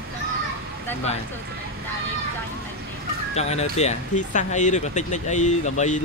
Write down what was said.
តែគាត់ចូលចិត្តដើរលេងចង់ខ្ញុំនៅផ្ទះ ចង់ឲ្យនៅផ្ទះធីសាសអីឬក៏តិចនិចអីដើម្បី។